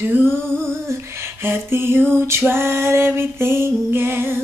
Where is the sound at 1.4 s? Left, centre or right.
Right.